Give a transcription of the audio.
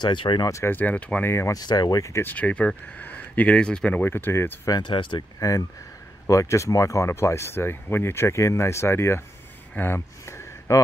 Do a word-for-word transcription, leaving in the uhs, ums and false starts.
Stay three nights, goes down to twenty, and once you stay a week, it gets cheaper. You could easily spend a week or two here. It's fantastic, and like just my kind of place. So when you check in, they say to you, um, oh,